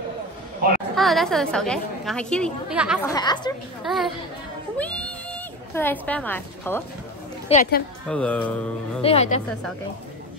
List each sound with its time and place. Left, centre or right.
0.9 s a woman's voice: centre
3.1 s a woman's voice: centre
3.8 s a woman's voice: centre
7.4 s a woman's voice: centre
8.1 s a woman's voice: centre
9.0 s a woman's voice: centre